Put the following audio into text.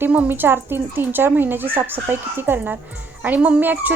Mummy 3-4 महिन्याची साफसफाई किती करणार? आणि मम्मी ॲक्च्युली.